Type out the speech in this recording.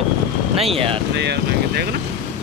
नहीं यार। नहीं यार, देखना।